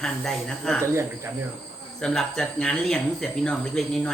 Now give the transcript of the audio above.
านได้นะคะ เราจะเลี้ยงกันเนี่ย สำหรับจัดงานเลี้ยงเสียพี่น้องเล็กๆน้อยๆ